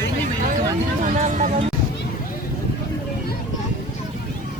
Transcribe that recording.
കഴിഞ്ഞ.